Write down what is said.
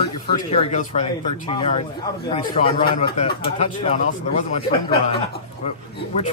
Your first carry goes for, I think, 13 yards. Pretty strong run with the touchdown also. There wasn't much room to run. Which